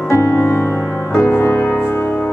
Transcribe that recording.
(no speech)